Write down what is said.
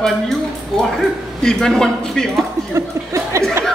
On you or even want me on you.